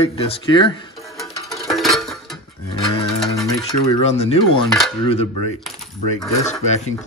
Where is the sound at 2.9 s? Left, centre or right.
Centre.